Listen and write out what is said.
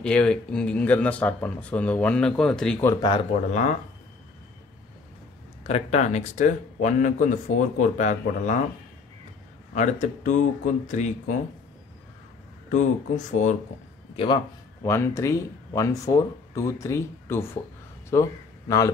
ஏ இங்கேருந்து தான் ஸ்டார்ட் பண்ணணும். ஸோ இந்த 1க்கும் இந்த 3க்கும் ஒரு பேர் போடலாம், கரெக்டாக? நெக்ஸ்ட்டு 1க்கும் இந்த 4க்கும் ஒரு பேர் போடலாம். அடுத்து 2க்கும் 3க்கும், 2க்கும் 4க்கும். ஓகேவா? 1 3 1 4 2 3 2 4. ஸோ 4.